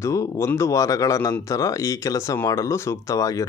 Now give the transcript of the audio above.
ಇದು ಒಂದು ವಾರಗಳ ನಂತರ ಈ ಕೆಲಸ ಮಾಡಲು ಸೂಕ್ತವಾಗಿರುತ್ತದೆ.